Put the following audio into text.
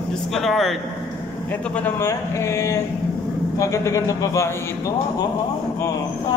Diyos ko Lord. Ito ba naman, eh, kaganda-gandang babae ito? Oo. Oo.